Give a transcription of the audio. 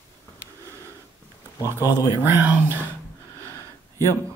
Walk all the way around. Yep.